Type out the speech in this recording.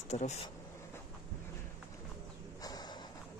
तरफ।